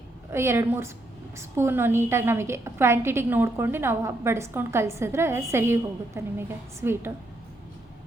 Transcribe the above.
2-3 spoon ನೀಟಾಗಿ ನಮಗೆ ಕ್ವಾಂಟಿಟಿಗೆ ನೋಡ್ಕೊಂಡು ನಾವು ಬಡಿಸ್ಕೊಂಡು ಕಲಸಿದ್ರೆ ಸರಿ ಹೋಗುತ್ತೆ ನಿಮಗೆ ಸ್ವೀಟು.